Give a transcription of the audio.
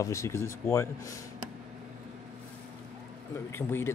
Obviously, because it's white. But we can weed it.